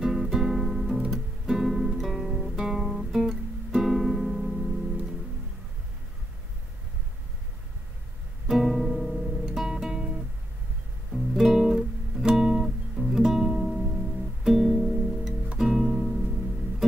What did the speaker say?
(no speech)